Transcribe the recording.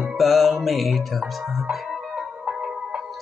Parmi.